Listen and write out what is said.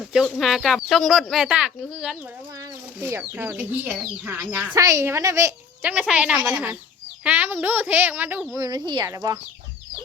จุกหากับช่วงรถแม่ตากอยู่เฮือนบ่ได้มามันเปียก มันก็เฮียแล้วสิหายาก ใช่มันได้เวะจังได้ใช่น่ะมันหามึงดูเทออกมาดูมันเหี่ยแล้วบ่